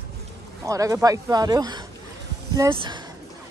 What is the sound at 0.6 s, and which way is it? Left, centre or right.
Speech, centre.